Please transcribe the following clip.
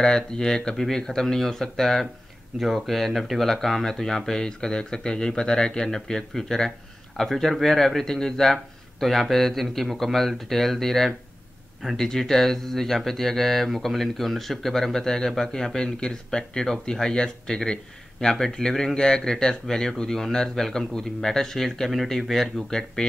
है, ये कभी भी ख़त्म नहीं हो सकता है, जो कि NFT वाला काम है। तो यहाँ पे इसका देख सकते हैं, यही पता रहा है कि NFT एक फ्यूचर है, a future where everything is. तो यहाँ पे इनकी मुकम्मल डिटेल दी रहा है, डिजिटाइज यहाँ पे दिया गया है, मुकम्मल इनकी ओनरशिप के बारे में बताया गया। बाकी यहाँ पे इनकी respected of the highest degree, यहाँ पे डिलीवरिंग है greatest value to the owners, welcome to the Metashield community where you get paid।